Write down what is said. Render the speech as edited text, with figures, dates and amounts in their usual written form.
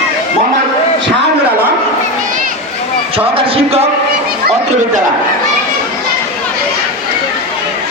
মোহাম্মদ শাহানুর আলম, সহকারী শিক্ষক, অত্র বিদ্যালয়।